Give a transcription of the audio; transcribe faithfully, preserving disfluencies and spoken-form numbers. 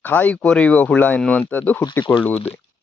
ಕಾಯಿ ಕೊರೆಯುವ ಹುಳ ಎನ್ನುವಂಥದ್ದು ಹುಟ್ಟಿಕೊಳ್ಳುವುದು.